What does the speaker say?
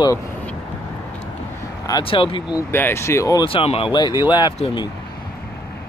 I tell people that shit all the time. They laughed at me.